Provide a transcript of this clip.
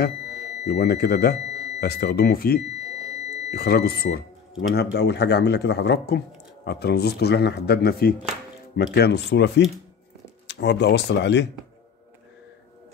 يبقى أنا كده ده هستخدمه في إخراج الصورة. يبقى أنا هبدا أول حاجة اعملها كده حضراتكم على الترانزستور اللي إحنا حددنا فيه مكان الصورة فيه، وابدا أوصل عليه.